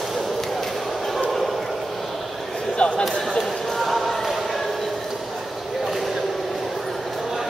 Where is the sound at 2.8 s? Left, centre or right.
Left.